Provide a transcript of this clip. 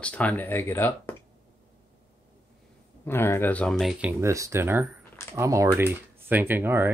It's time to egg it up. All right, as I'm making this dinner, I'm already thinking, all right,